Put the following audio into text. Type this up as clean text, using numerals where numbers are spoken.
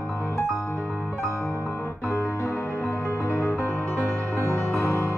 (no speech)